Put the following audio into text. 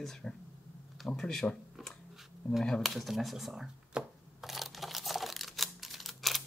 Is her. I'm pretty sure. And then we have just an SSR.